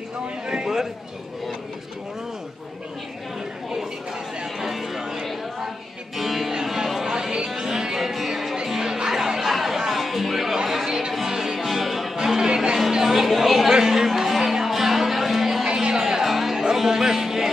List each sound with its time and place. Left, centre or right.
0.5 s a sound: centre
4.6 s a sound: centre
6.1 s music: centre
10.7 s chatter: centre
11.1 s music: centre
12.2 s music: centre
12.9 s speech: centre
13.7 s music: centre